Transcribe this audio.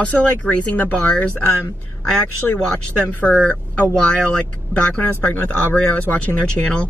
Also, like Raising the Bars, I actually watched them for a while. Like back when I was pregnant with Aubrey, I was watching their channel.